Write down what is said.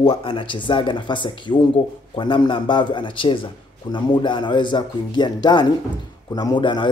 Anachezaga nafasi ya kiungo kwa namna ambavyo anacheza. Kuna muda anaweza kuingia ndani, kuna muda anaweza.